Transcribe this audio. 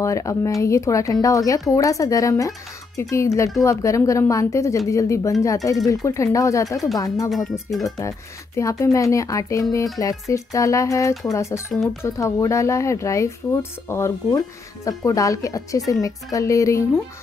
और अब मैं ये थोड़ा ठंडा हो गया, थोड़ा सा गर्म है क्योंकि लड्डू आप गरम गरम बांधते हैं तो जल्दी जल्दी बन जाता है, यदि बिल्कुल ठंडा हो जाता है तो बांधना बहुत मुश्किल होता है। तो यहाँ पे मैंने आटे में फ्लैक्ससीड्स डाला है, थोड़ा सा सूंठ जो था वो डाला है, ड्राई फ्रूट्स और गुड़, सबको डाल के अच्छे से मिक्स कर ले रही हूँ।